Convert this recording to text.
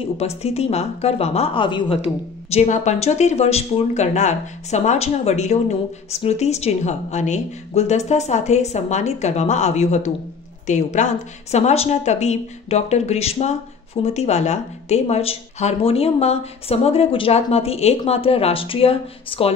ઉપસ્થિતિમાં કરવામાં આવ્યું હતું, જેમાં 75 વર્ષ પૂર્ણ કરનાર સમાજના વડીલોનું સ્મૃતિચિહ્ન અને ગુલદસ્તા સાથે સન્માનિત કરવામાં આવ્યું હતું. તે ઉપરાંત સમાજના તબીબ ડોક્ટર ગ્રીષ્મા ફુમતીવાલા તેમજ હાર્મોનિયમમાં સમગ્ર ગુજરાતમાંથી એકમાત્ર રાષ્ટ્રીય સ્કોલર.